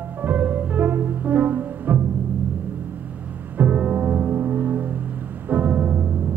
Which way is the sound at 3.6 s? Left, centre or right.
Right.